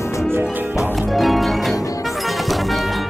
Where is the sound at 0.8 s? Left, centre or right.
Centre.